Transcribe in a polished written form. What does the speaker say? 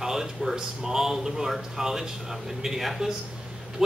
College. We're a small liberal arts college in Minneapolis.